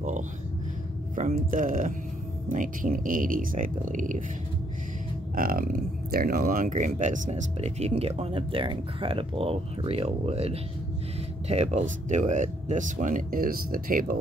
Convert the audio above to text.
From the 1980s, I believe. They're no longer in business, but if you can get one of their incredible real wood tables, do it. This one is the table.